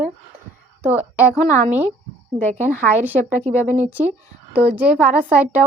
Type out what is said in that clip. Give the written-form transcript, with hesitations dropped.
তো এখন আমি দেখেন হাইয়ের শেপটা কিভাবে নিচ্ছি। তো যে ফাড়ার সাইডটা